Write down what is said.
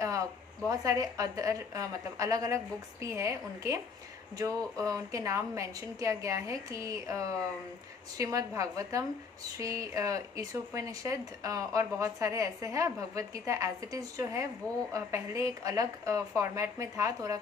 बहुत सारे अदर मतलब अलग अलग बुक्स भी है उनके, जो उनके नाम मेंशन किया गया है कि श्रीमद् भागवतम, श्री ईशोपनिषद और बहुत सारे ऐसे हैं। और Bhagavad Gita as it is जो है वो पहले एक अलग फॉर्मेट में था, थोड़ा।